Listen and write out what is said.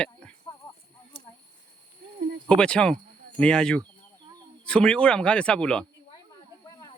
ဟိုဘက်ခြမ်း နေရာယူ။ Sumri uram ga de sap u law.